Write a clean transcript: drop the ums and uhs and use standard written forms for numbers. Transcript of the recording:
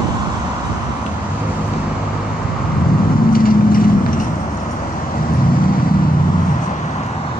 (no speech)